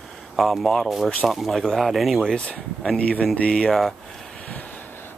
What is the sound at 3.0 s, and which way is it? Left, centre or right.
Speech, left.